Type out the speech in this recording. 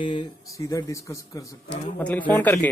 सीधा डिस्कस कर सकते हैं, मतलब फ़ोन करके।